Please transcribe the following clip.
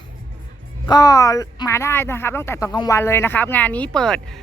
ก็มาได้นะครับตั้งแต่ตอนกลางวันเลยนะครับ งานนี้เปิด